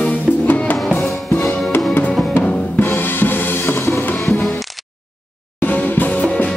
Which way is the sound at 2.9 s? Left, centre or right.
Left.